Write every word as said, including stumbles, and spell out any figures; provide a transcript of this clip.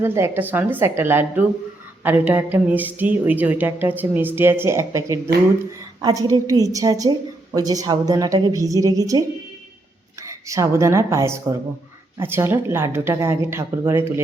বলতে একটা সন্দেশ, একটা লাড্ডু, আর ওইটা একটা মিষ্টি, ওই যে ওইটা একটা হচ্ছে মিষ্টি আছে, এক প্যাকেট দুধ। আজকের একটু ইচ্ছা আছে ওই যে সাবুদানাটাকে ভিজিয়ে রেখেছি, সাবুদানার পায়েস করব। আর চলো লাড্ডুটাকে আগে ঠাকুর ঘরে তুলে।